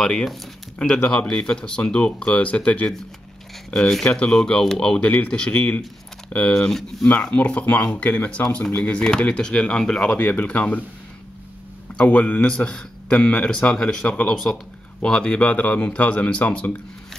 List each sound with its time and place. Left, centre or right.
0.0 s speech: centre
4.3 s speech: centre
7.2 s speech: left
9.3 s speech: centre
10.0 s speech: left
12.0 s speech: left